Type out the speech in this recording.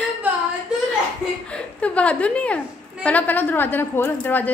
बहादुर है। तू बहादुर नहीं है? पहला दरवाजा ना खोल, दरवाजा।